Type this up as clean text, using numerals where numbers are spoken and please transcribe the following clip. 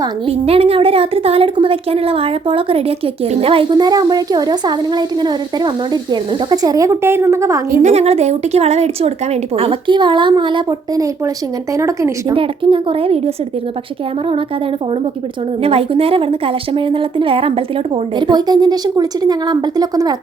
വാങ്ങി. പിന്നെ ആണെങ്കിൽ അവിടെ രാത്രി താലെടുക്കുമ്പോൾ വെക്കാനുള്ള വാഴപ്പോളൊക്കെ റെഡിയാക്കി വെക്കായിരുന്നു. പിന്നെ വൈകുന്നേരം ആകുമ്പോഴേക്കും ഓരോ സാധനങ്ങളായിട്ട് ഇങ്ങനെ ഓരോരുത്തർ വന്നോണ്ടിരിക്കുകയായിരുന്നു. ഇതൊക്കെ ചെറിയ കുട്ടിയായിരുന്നൊക്കെ വാങ്ങി. പിന്നെ ഞങ്ങൾ ദേവുട്ടിക്ക് വള മേടിച്ചു കൊടുക്കാൻ വേണ്ടി പോയി. അവക്ക് ഈ വള, മാല, പൊട്ട്, നെയിൽ പോളിഷ് ഇങ്ങനത്തേനോടൊക്കെ ഇഷ്ടം. ഇതിന്റെ ഇടയ്ക്ക് ഞാൻ കുറേ വീഡിയോസ് എടുത്തിരുന്നു. പക്ഷേ ക്യാമറ ഓണാക്കാതെയാണ് ഫോണും പൊക്കി പിടിച്ചോണ്ട്. പിന്നെ വൈകുന്നേരം ഇവിടുന്ന് കലശം എഴുന്നള്ളത്തിന് വേറെ അമ്പലത്തിലോട്ട് പോകണ്ടേ. പോയി കഴിഞ്ഞതിന് ശേഷം കുളിച്ചിട്ട് ഞങ്ങൾ അമ്പലത്തിലൊക്കെ ഒന്ന്.